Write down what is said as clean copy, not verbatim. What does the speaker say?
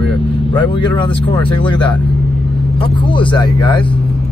Right when we get around this corner, take a look at that. How cool is that, you guys?